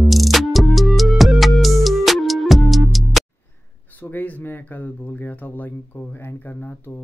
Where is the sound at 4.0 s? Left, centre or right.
Left.